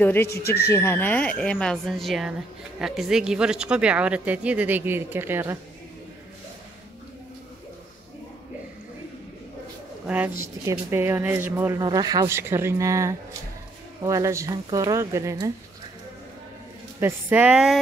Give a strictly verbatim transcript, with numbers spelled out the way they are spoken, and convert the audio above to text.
دوره چوچک جی هنه، ای مازن جی هنه. عقیزه گیوار چقا بی عورتتیه ده دیگری که غیره. و هف جیتی که بیانه جمال نورا حوش کرینه ولا جهنکارا گلینه. بس.